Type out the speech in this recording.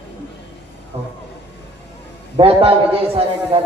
బేతా విజయసాయి రెడ్డి గారు.